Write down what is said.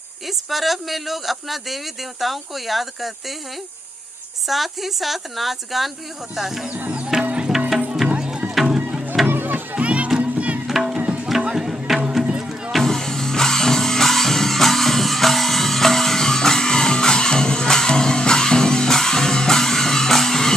इस पर्व में लोग अपना देवी देवताओं को याद करते हैं, साथ ही साथ नाच गान भी होता है।